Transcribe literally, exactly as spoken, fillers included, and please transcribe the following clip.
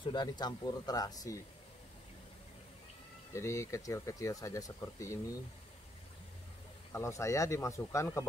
Sudah dicampur terasi. Jadi kecil-kecil saja seperti ini. Kalau saya dimasukkan ke